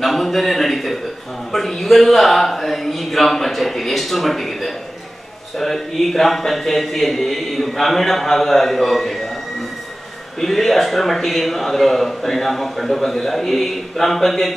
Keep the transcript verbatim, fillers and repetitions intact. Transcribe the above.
ನಮ್ಮ ಮುಂದೆನೆ ನಡೀತಿರ್ತದೆ. ಬಟ್ ಇವೆಲ್ಲ ಆ, ಈ ಗ್ರಾಮ ಪಂಚಾಯತಿಲಿ ಎಷ್ಟು ಮಟ್ಟಿಗಿದೆ? ಸರ್, ಈ ಗ್ರಾಮ ಪಂಚಾಯತಿಯಲ್ಲಿ ಇದು ಗ್ರಾಮೀಣ ಭಾಗದ ಆಗಿರೋದ್ರಿಂದ ಇಲ್ಲಿ ಅಷ್ಟರ ಮಟ್ಟಿಗೆ ಏನು ಅದರ ಪರಿಣಾಮ ಕಂಡು ಬಂದಿಲ್ಲ. ಈ ಗ್ರಾಮ ಪಂಚಾಯತಿ.